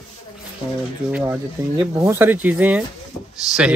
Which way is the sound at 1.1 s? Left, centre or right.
Centre.